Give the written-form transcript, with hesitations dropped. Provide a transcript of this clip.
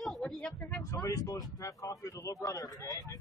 What do you have to have? Somebody's supposed to have coffee with the little brother every day.